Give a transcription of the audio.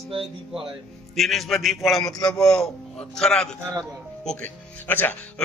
દિનેશભાઈ દીપવાળા, મતલબ થરાદ. ઓકે, અચ્છા.